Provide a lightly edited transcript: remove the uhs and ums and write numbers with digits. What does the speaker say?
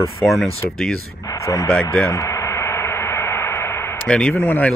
Performance of these from back then. And even when I